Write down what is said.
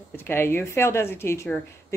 Okay, you have failed as a teacher.